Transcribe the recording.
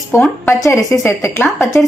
Spoon பச்சரிசி சேர்த்துக்கலாம். பச்சரிசி.